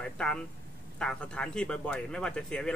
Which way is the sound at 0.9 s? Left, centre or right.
Centre.